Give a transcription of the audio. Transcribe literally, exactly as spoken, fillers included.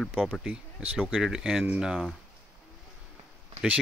Property is located in uh, Rishi.